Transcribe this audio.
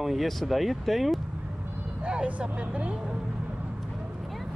E esse daí tem um... É, esse é o Pedrinho.